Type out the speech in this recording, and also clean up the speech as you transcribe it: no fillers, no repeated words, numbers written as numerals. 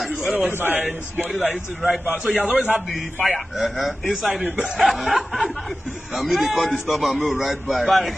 When I was my small, I used to ride bike. So he has always had the fire inside him. Na me dey come disturb am, make we ride bike. Bike.